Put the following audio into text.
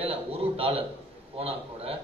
$1 போனா கூட.